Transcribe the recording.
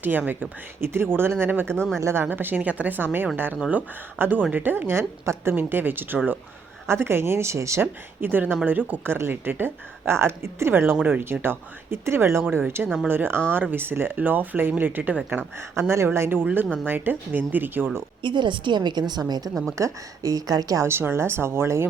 ചെയ്യാൻ വെക്കും. ഇത്തിരി കൂടുതൽ നേരം വെക്കുന്നത് നല്ലതാണ്, പക്ഷേ എനിക്ക് അത്രയും സമയം ഉണ്ടായിരുന്നുള്ളൂ. അതുകൊണ്ടിട്ട് ഞാൻ 10 മിനിറ്റേ വെച്ചിട്ടുള്ളൂ. അത് കഴിഞ്ഞതിന് ശേഷം നമ്മളൊരു കുക്കറിലിട്ടിട്ട് ഇത്തിരി വെള്ളം കൂടി ഒഴിക്കും കേട്ടോ. ഇത്തിരി വെള്ളം കൂടി ഒഴിച്ച് നമ്മളൊരു 6 വിസിൽ ലോ ഫ്ലെയിമിലിട്ടിട്ട് വെക്കണം. എന്നാലേ ഉള്ളൂ അതിന്റെ ഉള്ളിൽ നന്നായിട്ട് വെന്തിരിക്കുകയുള്ളൂ. ഇത് റെസ്റ്റ് ചെയ്യാൻ വെക്കുന്ന സമയത്ത് നമുക്ക് ഈ കറിക്ക് ആവശ്യമുള്ള സവോളയും